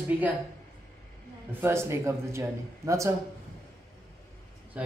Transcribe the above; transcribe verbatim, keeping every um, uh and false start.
Bigger. The first leg of the journey. Not so? So.